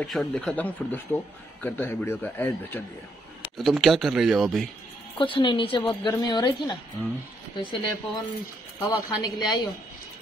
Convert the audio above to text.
एक शॉट दिखाता हूँ, फिर दोस्तों करते हैं वीडियो का एंड। चलिए, तो तुम क्या कर रही हो अभी? कुछ नहीं, नीचे बहुत गर्मी हो रही थी ना, तो इसीलिए पवन हवा खाने के लिए आई हूँ।